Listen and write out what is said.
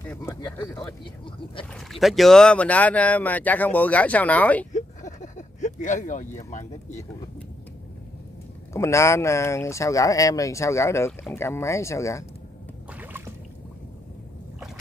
Tới chưa mình nên mà cha không bùi gỡ sao nổi. Gỡ rồi về mần tới chiều luôn. Có mình nên sao gỡ em thì sao gỡ được, em cầm máy sao gỡ.